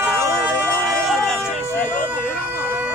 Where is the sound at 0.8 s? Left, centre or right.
Centre.